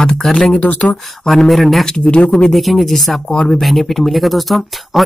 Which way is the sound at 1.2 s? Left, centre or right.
Centre.